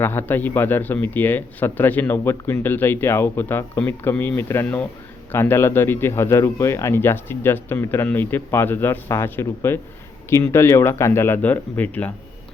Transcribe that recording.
राहता ही बाजार समिती आहे. 1790 क्विंटलचा इथे आवक होता. कमीत कमी मित्रांनो कांद्याला दर इथे 1000 रुपये आणि जास्तीत जास्त मित्रांनो इथे 5600 रुपये क्विंटल एवढा कांद्याला दर भेटला.